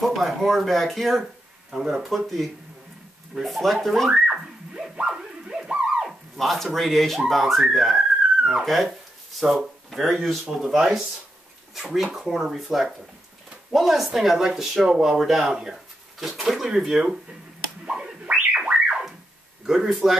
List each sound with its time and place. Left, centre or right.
0.0 s speech: centre
4.1 s theremin: centre
6.0 s speech: centre
9.4 s speech: centre
17.8 s scratching: centre
18.2 s music: right
19.6 s speech: centre